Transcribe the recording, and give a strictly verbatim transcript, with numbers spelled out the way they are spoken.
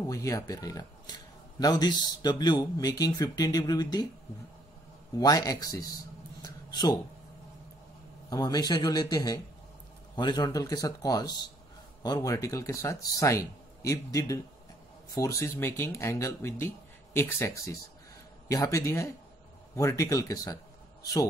वही यहाँ पे रहेगा। Now this W making fifteen degree with the y axis. So हम हमेशा जो लेते हैं हॉरिजॉन्टल के साथ कॉस और वर्टिकल के साथ sine if the force is making angle with the x axis. यहाँ पे दिया है वर्टिकल के साथ। सो।